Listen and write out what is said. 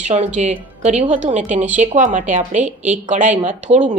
મિશ્રણ જે કર્યું હતું ને તેને શેકવા માટે આપણે એક કડાઈમાં થોડું